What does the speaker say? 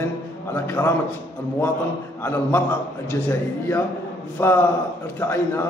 على كرامة المواطن، على المرأة الجزائرية. فارتأينا.